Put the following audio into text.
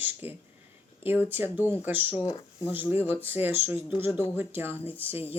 І оця думка, що, можливо, це щось дуже довго тягнеться.